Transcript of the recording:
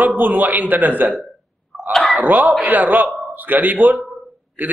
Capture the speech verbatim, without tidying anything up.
Rabbun wa in tanazzal. Rabb ialah Rabb sekalipun.